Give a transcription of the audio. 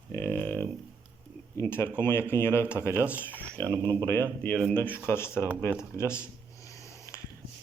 Intercom'a yakın yere takacağız. Yani bunu buraya, diğerini de şu karşı tarafa buraya takacağız.